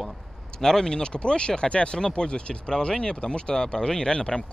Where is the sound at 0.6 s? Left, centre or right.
Centre.